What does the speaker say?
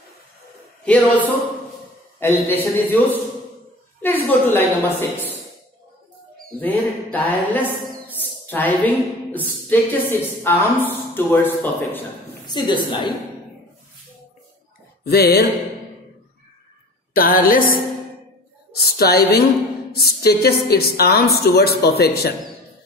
Here also alliteration is used. Let's go to line number 6. Where tireless striving stretches its arms towards perfection. See this line. Where tireless striving stretches its arms towards perfection.